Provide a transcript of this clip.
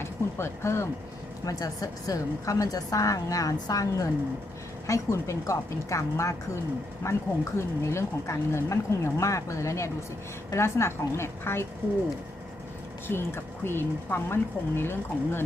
ที่คุณเปิดเพิ่ม มันจะเสริมเขามันจะสร้างงานสร้างเงิน ให้คุณเป็นกอบเป็นกำมากขึ้น มั่นคงขึ้นในเรื่องของการเงิน มั่นคงอย่างมากเลยแล้วเนี่ยดูสิเป็นลักษณะของเนี่ยไพ่คู่ King กับ Queen ความมั่นคงในเรื่องของเงิน